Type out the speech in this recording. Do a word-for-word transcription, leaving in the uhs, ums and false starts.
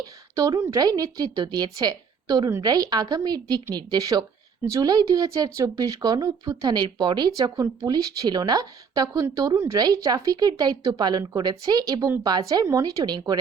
তরুণরাই নেতৃত্ব দিয়েছে। তরুণরাই আগামীর দিক নির্দেশক। জুলাই দুই হাজার চব্বিশ গণ অভ্যুত্থানের পরে যখন পুলিশ ছিল না, তখন তরুণরাই ট্রাফিকের দায়িত্ব পালন করেছে এবং বাজার মনিটরিং করে।